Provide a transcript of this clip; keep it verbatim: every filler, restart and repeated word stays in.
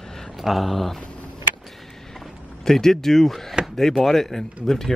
Uh, they did do, they bought it and lived here.